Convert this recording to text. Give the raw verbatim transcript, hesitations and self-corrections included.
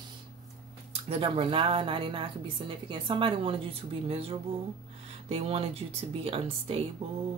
The number nine ninety-nine could be significant. Somebody wanted you to be miserable. They wanted you to be unstable.